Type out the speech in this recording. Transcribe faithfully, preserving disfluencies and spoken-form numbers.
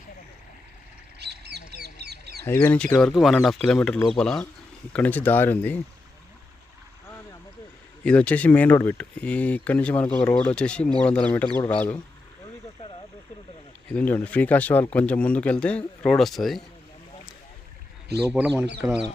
Highway నుంచి ఇక్కడ వరకు one and half kilometre లోపల ఇక్కడ నుంచి దారి ఉంది. ఇది వచ్చేసి main road bit. ఈ ఇక్కడ నుంచి మనకు ఒక రోడ్ వచ్చేసి మూడు వందల మీటర్లు కూడా రాదు. ఇది ఉంది చూడండి, ఫ్రీ కాస్ట్ వాళ్ళు కొంచెం ముందుకు వెళ్తే రోడ్ వస్తుంది. లోపల మనకి ఇక్కడ.